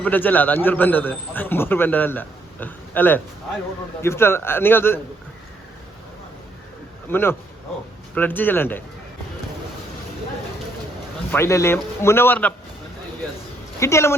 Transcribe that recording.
റുപ്യന്റെ ചെല്ല, അത് 5 റുപ്യന്റെത്, 50 റുപ്യന്റെതല്ല അല്ലേ? ഗിഫ്റ്റ് നിങ്ങളത് മുന്നോ പ്ലഡ്ജ് ചെല്ലണ്ടേ? ഫൈനലി മുനവറിന്റെ കിട്ടിയല്ലോ.